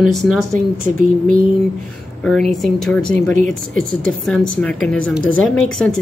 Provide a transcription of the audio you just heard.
And it's nothing to be mean or anything towards anybody. It's a defense mechanism. Does that make sense?